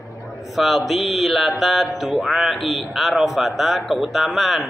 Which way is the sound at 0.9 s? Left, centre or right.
Centre.